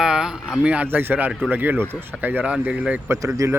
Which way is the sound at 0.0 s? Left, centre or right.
Centre.